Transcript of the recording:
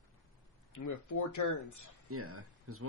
And we have 4 turns. Yeah, because